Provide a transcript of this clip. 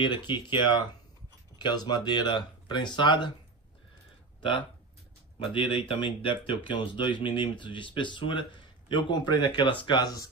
Aqui que é aquelas madeira prensada, tá? Madeira aí também deve ter o que? Uns 2 milímetros de espessura. Eu comprei naquelas casas.